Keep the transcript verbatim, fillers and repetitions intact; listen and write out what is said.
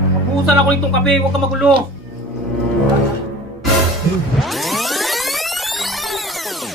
Mabuhusan ako nitong kape, huwag ka magulo.